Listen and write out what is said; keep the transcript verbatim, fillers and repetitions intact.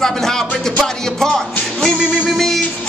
Describing how I break your body apart. Me, me, me, me, me.